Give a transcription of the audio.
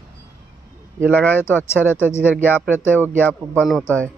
ये लगाए तो अच्छा रहता है, जिधर गैप रहता है वो गैप बंद होता है।